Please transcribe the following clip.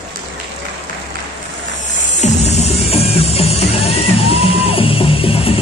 (no speech)